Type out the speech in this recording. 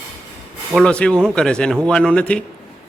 ઓલો શિવ શું કરે છે? એને હુવાનું નથી?